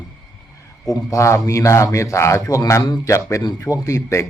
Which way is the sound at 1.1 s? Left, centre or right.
Left.